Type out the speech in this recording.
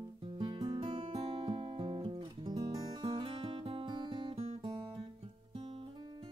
(no speech)